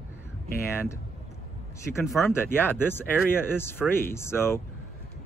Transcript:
And she confirmed that, yeah, this area is free. So